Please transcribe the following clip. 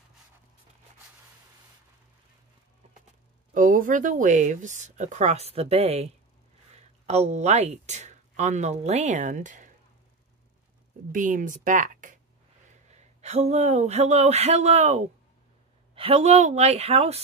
Over the waves across the bay, a light on the land beams back. Hello, hello, hello! Hello, lighthouse.